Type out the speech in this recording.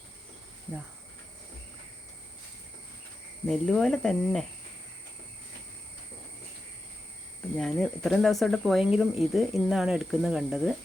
ഇതാ നെല്ല് പോലെ തന്നെ. ഞാൻ ഇത്രയും ദിവസം ഇവിടെ പോയെങ്കിലും ഇത് ഇന്നാണ് എടുക്കുന്നത് കണ്ടത്.